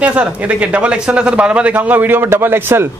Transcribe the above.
हैं सर। ये देखिए डबल एक्सएल है सर, बार बार दिखाऊंगा वीडियो में, डबल एक्सएल।